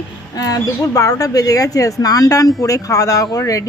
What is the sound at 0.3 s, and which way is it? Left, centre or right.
Speech, left.